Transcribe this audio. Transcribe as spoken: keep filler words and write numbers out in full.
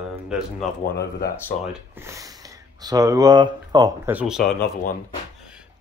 And there's another one over that side. So, uh, oh, there's also another one.